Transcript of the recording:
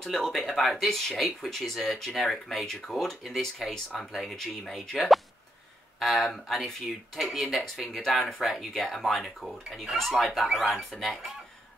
A little bit about this shape, which is a generic major chord. In this case, I'm playing a G major. And if you take the index finger down a fret, you get a minor chord, and you can slide that around the neck.